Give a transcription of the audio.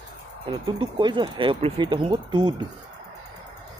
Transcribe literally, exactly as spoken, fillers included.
Era tudo coisa ré, o prefeito arrumou tudo.